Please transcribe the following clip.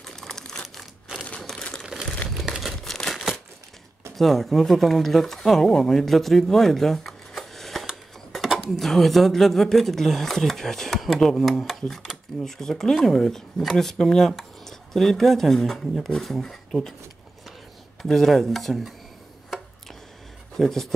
Так, ну тут оно для... А, вон, и для 3.2, и для... Да, для 2.5, и для 3.5. Удобно. Тут немножко заклинивает. Ну, в принципе, у меня 3.5 они. Мне поэтому тут без разницы. С этой